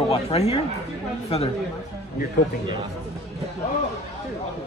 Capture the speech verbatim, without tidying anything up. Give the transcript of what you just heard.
Watch right here, feather. You're coping, bro.